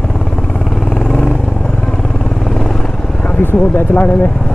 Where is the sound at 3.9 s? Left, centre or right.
Left.